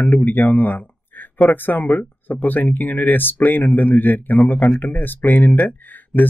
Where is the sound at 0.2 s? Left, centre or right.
Left.